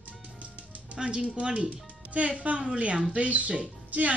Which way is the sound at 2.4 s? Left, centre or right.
Right.